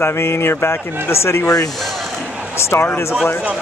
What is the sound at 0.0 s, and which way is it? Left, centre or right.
Speech, left.